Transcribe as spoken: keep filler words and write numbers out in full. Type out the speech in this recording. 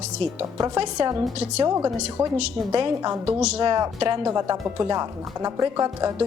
Світу. Професія нутриціолога на сьогоднішній день дуже трендова та популярна. Наприклад, до